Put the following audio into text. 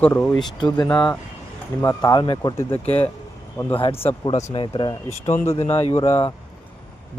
ಇಷ್ಟು ದಿನ ನಿಮ್ಮ ತಾಳ್ಮೆ ಕೊಟ್ಟಿದ್ದಕ್ಕೆ ಒಂದು ಹ್ಯಾಟ್ಸಪ್ ಕೂಡ ಸ್ನೇಹಿತರೆ. ಇಷ್ಟೊಂದು ದಿನ ಇವರ.